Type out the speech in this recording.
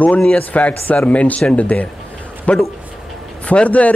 Erroneous facts are mentioned there. But further,